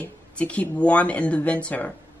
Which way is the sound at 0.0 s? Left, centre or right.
Centre.